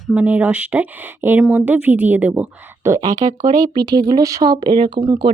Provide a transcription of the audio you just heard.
মানে রসটায় এর মধ্যে ভিজিয়ে দেবো। তো এক এক করে এই পিঠেগুলো সব এরকম করে।